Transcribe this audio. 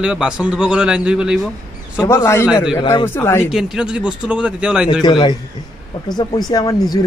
লাগিব, বাচন ধুব গ'লে লাইন ধৰিব লাগিব, চব বস্তুতে কেৱল লাইন আৰু, এটা বস্তু লাইন। আপুনি কেণ্টিনত যদি বস্তু ল'ব যায়, তেতিয়াও লাইন ধৰিব লাগিব। অথচ পইচা আমাৰ নিজৰে।